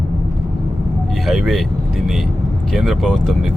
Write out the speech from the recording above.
ఈ హైవే దీన్ని కేంద్ర ప్రభుత్వం.